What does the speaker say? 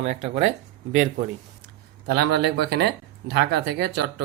একটা করে বের করি। তাহলে আমরা লিখবো এখানে ঢাকা থেকে।